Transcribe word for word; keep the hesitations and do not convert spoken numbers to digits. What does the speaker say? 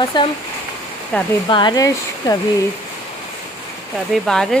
मौसम कभी बारिश कभी कभी बारिश।